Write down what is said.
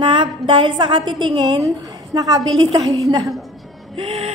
Dahil sa katitingin, nakabili tayo ng